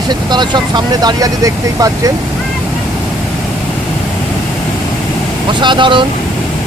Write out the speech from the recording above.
এসেছে তারা সব সামনে দাঁড়িয়ে আছে, দেখতেই পাচ্ছেন। অসাধারণ।